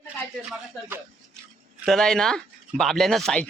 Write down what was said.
तर आहे ना बाबल्यानं सायकल.